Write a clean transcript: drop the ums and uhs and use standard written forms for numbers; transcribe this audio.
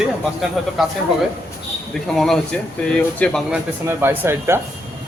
Bus stand হয়তো কাছে হবে দেখে মনে হচ্ছে। তো এই হচ্ছে বাগনান স্টেশনের বাই সাইডটা।